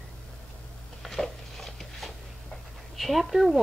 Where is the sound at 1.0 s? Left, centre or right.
Centre.